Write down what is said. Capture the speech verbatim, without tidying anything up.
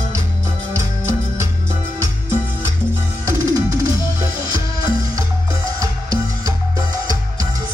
Oye, mujer.